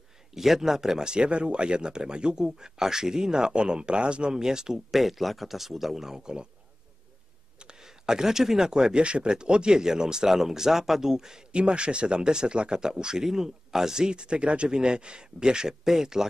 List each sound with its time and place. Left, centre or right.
0.3 s speech: centre
4.9 s a man's voice: centre
7.5 s speech: centre